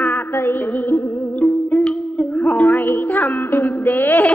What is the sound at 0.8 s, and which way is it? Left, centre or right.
Music, left.